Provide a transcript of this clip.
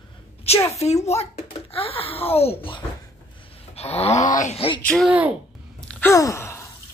Jeffy, what? Ow! I hate you!